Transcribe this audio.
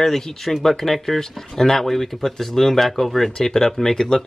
The heat shrink butt connectors, and that way we can put this loom back over it and tape it up and make it look